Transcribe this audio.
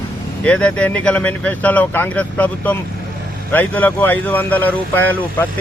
ఏదైతే ఎన్నికల మేనిఫెస్టోలో కాంగ్రెస్ ప్రభుత్వం రైతులకు 500 రూపాయలు ప్రతి